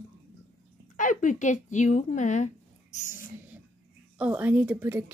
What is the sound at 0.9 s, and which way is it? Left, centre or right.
Speech, left.